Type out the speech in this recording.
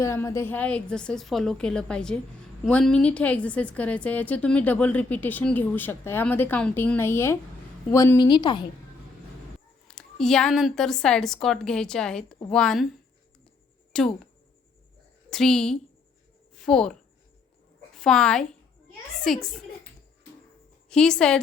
वेळामध्ये ह्या exercise follow केलं पाहिजे. 1 मिनिट ह्या एक्झरसाईज करायचं आहे. याचे तुम्ही डबल रिपिटेशन घेऊ शकता. यामध्ये काउंटिंग नाही आहे, 1 मिनिट आहे. यानंतर साईड स्क्वॉट घ्यायचे आहेत. 1, 2, 3, 4, 5, 6. ही साईड.